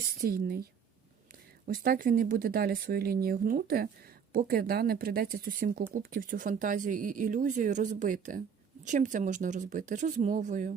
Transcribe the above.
Постійний. Ось так він і буде далі свою лінію гнути, поки, да, не прийдеться цю сімку кубків, цю фантазію і ілюзію розбити. Чим це можна розбити? Розмовою.